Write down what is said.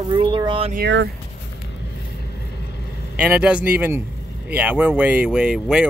Ruler on here, and it doesn't even, yeah, we're way, way, way